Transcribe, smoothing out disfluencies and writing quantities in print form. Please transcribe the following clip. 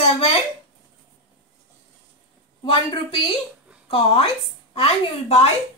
7 1 rupee coins and you will buy.